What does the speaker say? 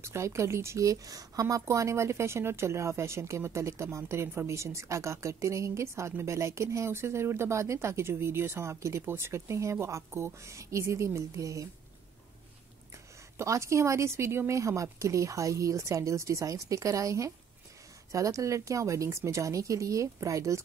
Subscribe कर लीजिए। हम आपको आने वाले फैशन और चल रहा फैशन के मुतल्लिक तमाम तरह इन्फॉर्मेशन से आगाह करते रहेंगे। साथ में बेल आइकन है, उसे ज़रूर दबा दें ताकि जो वीडियोस हम आपके लिए पोस्ट करते हैं वो आपको ईजीली मिलती रहे। तो आज की हमारी इस वीडियो में हम आपके लिए high heel sandals designs लेकर आए हैं। ज़्यादातर लड़कियां वेडिंग्स में जाने के लिए ब्राइडल्स।